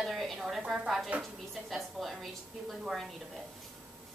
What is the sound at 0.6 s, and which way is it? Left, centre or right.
Speech, centre.